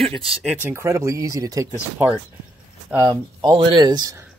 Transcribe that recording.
Dude, it's incredibly easy to take this apart. All it is,